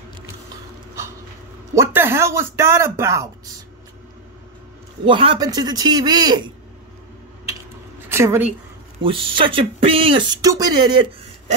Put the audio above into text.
What the hell was that about? What happened to the TV? Tiffany was such a being a stupid idiot.